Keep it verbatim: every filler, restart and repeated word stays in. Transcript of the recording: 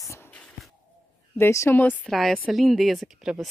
Deixa eu mostrar essa lindeza aqui pra vocês.